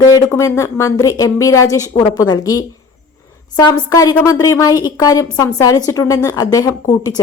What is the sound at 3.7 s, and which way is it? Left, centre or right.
A woman's voice, centre.